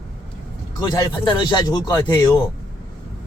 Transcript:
그거 잘 판단하셔야 좋을 것 같아요.